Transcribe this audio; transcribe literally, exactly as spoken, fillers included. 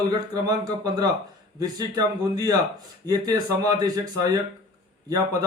गट क्रमांक पंधरा, बिरसी कॅम्प, गोंदिया येथे समादेशक सहाय्यक या पदा.